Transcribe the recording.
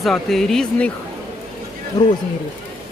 Різних розмірів.